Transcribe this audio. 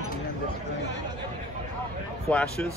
Flashes.